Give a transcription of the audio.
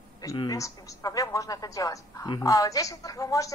То есть, в принципе, без проблем можно это делать. А здесь вот вы можете.